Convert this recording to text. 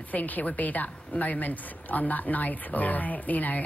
Think it would be that moment on that night or, you know.